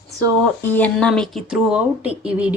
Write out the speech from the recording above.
So ఈ అన్న మీకు త్రూ అవుట్ ఈ వీడియో.